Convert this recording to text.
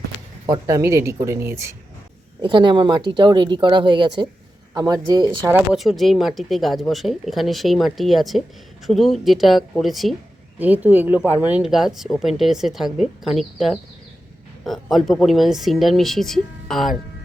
পটটা আমি রেডি করে নিয়েছি। এখানে আমার মাটিটাও রেডি করা হয়ে গেছে। আমার যে সারা বছর যেই মাটিতে গাছ বসাই এখানে সেই মাটিই আছে। শুধু যেটা করেছি, যেহেতু এগুলো পার্মানেন্ট গাছ ওপেন টেরেসে থাকবে, খানিকটা অল্প পরিমাণে সিন্ডার মিশিয়েছি আর।